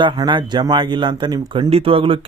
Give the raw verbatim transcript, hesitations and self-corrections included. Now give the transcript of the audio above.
ಹಣ ಜಮಾ ಆಗಿಲ್ಲ ಅಂತ ನಿಮ್ಗೆ ಖಂಡಿತವಾಗ್ಲೂ.